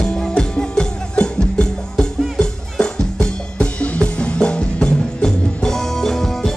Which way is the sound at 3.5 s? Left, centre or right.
Left.